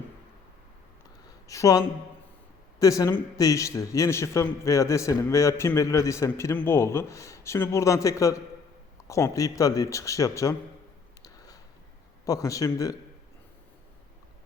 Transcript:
Şu an desenim değişti. Yeni şifrem veya desenim veya pin belirlediysem pinim bu oldu. Şimdi buradan tekrar komple iptal deyip çıkış yapacağım. Bakın şimdi.